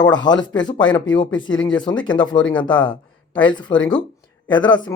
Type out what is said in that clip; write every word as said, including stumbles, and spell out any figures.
కూడా hall space, పైన POP ceiling చేస్తుంది. కింద ఫ్లోరింగ్ అంతా టైల్స్ ఫ్లోరింగ్. ఎదర.